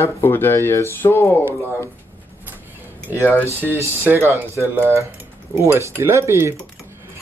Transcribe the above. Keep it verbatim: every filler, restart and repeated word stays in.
Näputäie soola ja siis segan selle uuesti läbi.